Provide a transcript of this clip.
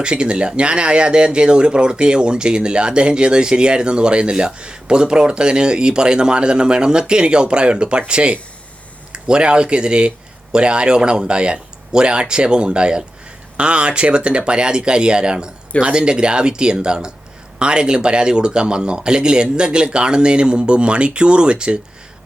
സംരക്ഷിക്കുന്നില്ല. ഞാനായ അദ്ദേഹം ചെയ്ത ഒരു പ്രവൃത്തിയെ ഓൺ ചെയ്യുന്നില്ല. അദ്ദേഹം ചെയ്തത് ശരിയായിരുന്നെന്ന് പറയുന്നില്ല. പൊതുപ്രവർത്തകന് ഈ പറയുന്ന മാനദണ്ഡം വേണം എന്നൊക്കെ എനിക്ക് അഭിപ്രായമുണ്ട്. പക്ഷേ ഒരാൾക്കെതിരെ ഒരാരോപണം ഉണ്ടായാൽ, ഒരാക്ഷേപം ഉണ്ടായാൽ, ആ ആക്ഷേപത്തിന്റെ പരാതിക്കാരി ആരാണ്, അതിന്റെ ഗ്രാവിറ്റി എന്താണ്, ആരെങ്കിലും പരാതി കൊടുക്കാൻ വന്നോ, അല്ലെങ്കിൽ എന്തെങ്കിലും കാണുന്നതിന് മുമ്പ് മണിക്കൂർ വെച്ച്.